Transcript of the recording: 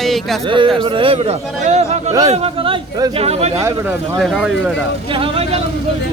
এই কাজ করতে আসছে।